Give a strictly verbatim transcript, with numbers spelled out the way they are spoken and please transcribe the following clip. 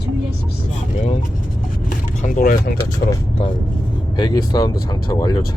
보시면 판도라의 상자처럼 딱 배기 사운드 장착 완료.